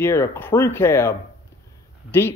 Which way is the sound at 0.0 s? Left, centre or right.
Centre.